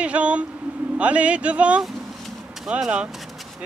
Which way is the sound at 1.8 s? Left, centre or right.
Centre.